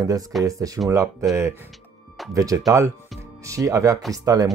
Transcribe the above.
Gândesc că este și un lapte vegetal și avea cristale.